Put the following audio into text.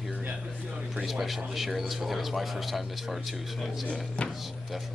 Here. Pretty special to share this with him. It's my first time this far too, so it's definitely.